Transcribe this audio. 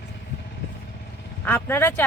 আপনারা।